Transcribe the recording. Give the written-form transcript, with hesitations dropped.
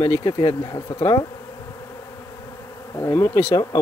الملكة في هذه الفترة راهي منقسة.